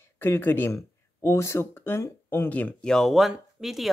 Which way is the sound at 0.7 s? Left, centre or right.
Left.